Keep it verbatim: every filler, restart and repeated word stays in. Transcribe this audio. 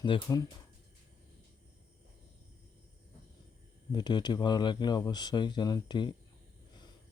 দেখুন, ভিডিওটি ভালো লাগলে অবশ্যই চ্যানেলটি।